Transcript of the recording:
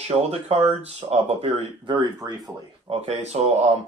Show the cards, but very, very briefly. Okay, so